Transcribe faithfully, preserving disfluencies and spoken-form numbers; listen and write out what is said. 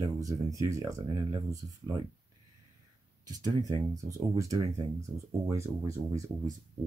Levels of enthusiasm, you know, levels of like just doing things. I was always doing things. I was always, always, always, always,